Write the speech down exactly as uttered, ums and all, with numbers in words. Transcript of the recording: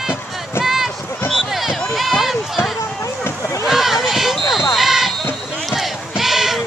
Attack, blue and black. Attack, blue and